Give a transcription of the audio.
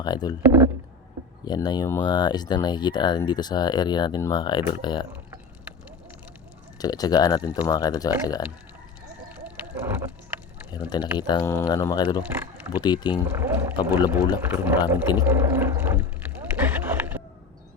Ka-idol. Yan na yung mga isdang nakikita natin dito sa area natin, mga ka-idol. Kaya tiyaga-tiyagaan natin to, mga ka-idol, tiyaga-tiyagaan. Meron tayong nakitang ano, mga ka-idol, oh, butiting kabula-bula pero maraming tinik.